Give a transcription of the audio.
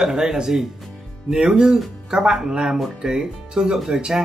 Ở đây là gì? Nếu như các bạn là một cái thương hiệu thời trang.